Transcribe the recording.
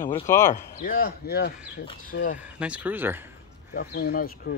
What a car. Yeah, it's nice cruiser. Definitely a nice cruiser.